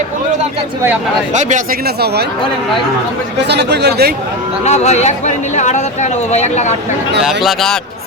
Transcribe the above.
15 দাম চাচ্ছি ভাই আপনার কাছে। ভাই, বেচা কিনা চাও ভাই? বলেন ভাই। 95 করে দেই। না ভাই, একবারে নিলে 8,000 টাকা নেবো ভাই, 1,08,000 টাকা। 1,08,000।